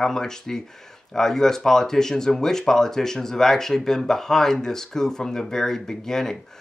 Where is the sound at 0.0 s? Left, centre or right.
Centre.